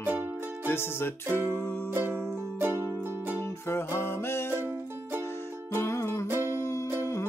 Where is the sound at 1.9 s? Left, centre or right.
Right.